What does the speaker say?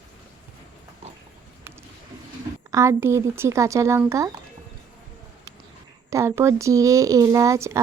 আর দিয়ে দিচ্ছি কাঁচা লঙ্কা, তারপর জিরে, এলাচ।